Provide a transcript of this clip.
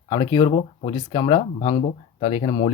আমরা কী করবো? 25কে আমরা ভাঙবো। তাহলে এখানে মৌলিক।